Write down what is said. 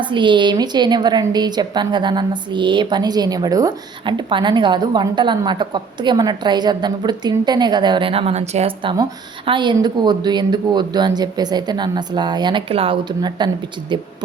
అసలు ఏమీ చేయనివ్వరండి. చెప్పాను కదా, నన్ను అసలు ఏ పని చేయనివ్వడు. అంటే పని అని కాదు, వంటలు అనమాట. కొత్తగా ఏమన్నా ట్రై చేద్దాం, ఇప్పుడు తింటేనే కదా ఎవరైనా మనం చేస్తాము. ఎందుకు వద్దు ఎందుకు వద్దు అని చెప్పేసి అయితే నన్ను అసలు వెనక్కి లాగుతున్నట్టు అనిపించింది ఎప్పుడు.